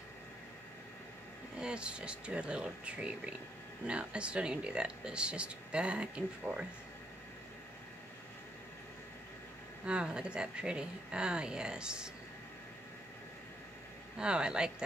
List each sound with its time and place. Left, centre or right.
1.6 s speech: centre
9.8 s speech: centre
14.1 s speech: centre